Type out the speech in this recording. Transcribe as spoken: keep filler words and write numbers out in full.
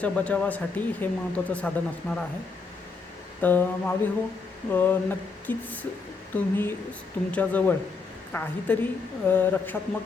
बचावासाठी हे महत्त्वाचं साधन असणार आहे. तर माऊली हो, नक्कीच तुम्ही तुमच्याजवळ काहीतरी रक्षात्मक.